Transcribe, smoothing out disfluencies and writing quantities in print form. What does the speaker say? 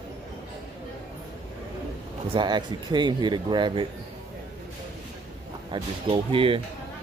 Because I actually came here to grab it. I just go here.